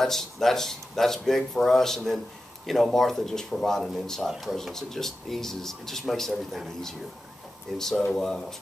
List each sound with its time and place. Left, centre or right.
0.0 s speech: centre